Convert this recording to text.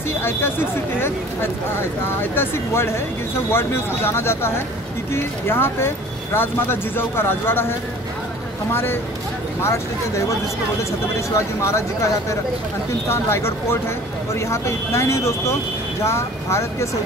ऐतिहासिक सिटी है, ऐतिहासिक वर्ल्ड है, जिसे वर्ल्ड में उसको जाना जाता है, क्योंकि यहाँ पे राजमाता जिजाऊ का राजवाड़ा है। हमारे महाराष्ट्र के दैवत जिसको बोलते छत्रपति शिवाजी महाराज जी का यहाँ पे अंतिम स्थान रायगढ़ फोर्ट है। और यहाँ पे इतना ही नहीं दोस्तों, जहाँ भारत के।